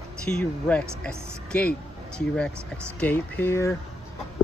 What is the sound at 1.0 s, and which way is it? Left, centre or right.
Speech, centre.